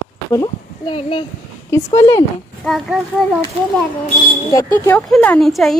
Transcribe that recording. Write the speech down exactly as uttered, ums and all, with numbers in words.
बोलो। लेने। किसको लेने? काका को रोटी लेने। गट्टी क्यों खिलानी चाहिए?